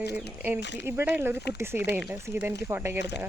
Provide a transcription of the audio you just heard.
എനിക്ക് ഇവിടെ ഉള്ളൊരു കുട്ടി സീതയുണ്ട്. സീത എനിക്ക് ഫോട്ടോയൊക്കെ എടുത്ത്.